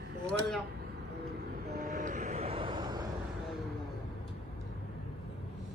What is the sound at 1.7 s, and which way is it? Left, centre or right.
Vehicle, right.